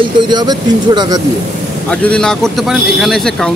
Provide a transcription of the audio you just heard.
তৈরি হবে 300 টাকা দিয়ে। আর যদি না করতে পারেন এখানে এসে।